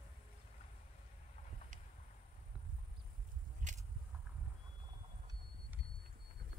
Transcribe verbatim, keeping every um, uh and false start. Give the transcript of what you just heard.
(no speech)